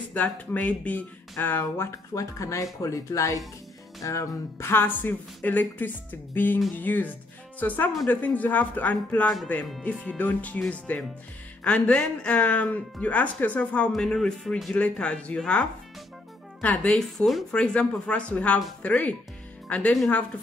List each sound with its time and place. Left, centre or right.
0.1 s speech: centre
2.1 s speech: left; by 15.6 s centre
16.6 s speech: centre
17.0 s speech: centre
17.5 s speech: centre